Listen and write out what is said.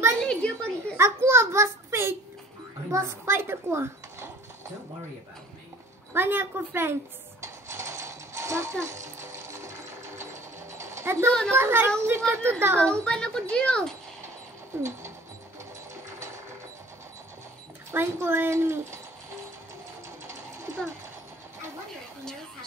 Ako ah, boss fight. Boss fight ako ah. Don't worry about me. Pani ako friends. Baka. Ito pala, ito daw. Kauban ako, Gio. Find ko enemy. Diba? I wonder if he knows how.